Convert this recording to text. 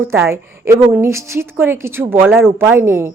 তাই এবং নিশ্চিত করে কিছু বলার উপায় নেই।